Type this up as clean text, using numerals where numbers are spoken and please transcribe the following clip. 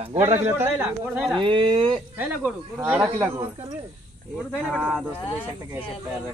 गोड़ रख लेता है। ये हाँ, रख ला गोड़। हाँ दोस्तों देख सकते हैं कैसे पैर।